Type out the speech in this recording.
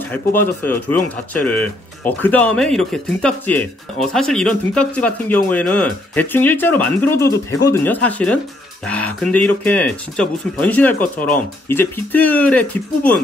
잘 뽑아졌어요, 조형 자체를. 그 다음에 이렇게 등딱지에, 사실 이런 등딱지 같은 경우에는 대충 일자로 만들어줘도 되거든요, 사실은. 야, 근데 이렇게 진짜 무슨 변신할 것처럼 이제 비틀의 뒷부분.